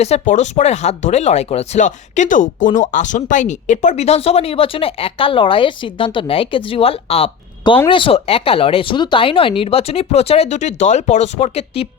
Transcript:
কংগ্রেসের পরস্পরের হাত ধরে লড়াই করেছিল, কিন্তু কোনো আসন পায়নি। এরপর বিধানসভা নির্বাচনে একা লড়াইয়ের সিদ্ধান্ত নেয় কেজরিওয়াল আপ। কংগ্রেসও একা লড়ে। শুধু তাই নয়, নির্বাচনী প্রচারে দুটি দল পরস্পরকে তীব্র